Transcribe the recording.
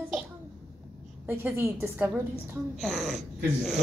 Has a tongue? Like, has he discovered his tongue? Because he's